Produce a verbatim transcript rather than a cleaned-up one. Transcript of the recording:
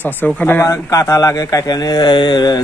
আছে ওখানে। আবার কাঁথা লাগে, কাটে এনে।